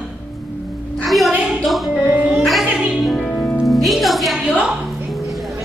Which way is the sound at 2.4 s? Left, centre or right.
Centre.